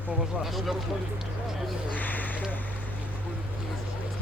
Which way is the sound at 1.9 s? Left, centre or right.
Left.